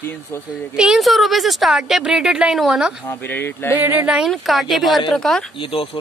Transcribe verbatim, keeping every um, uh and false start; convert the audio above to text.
तीन सौ से तीन सौ रुपए से स्टार्ट है। ब्रेडेड लाइन हुआ ना? हाँ, braided line, braided line, कांटे भी हर प्रकार। ये दो सौ।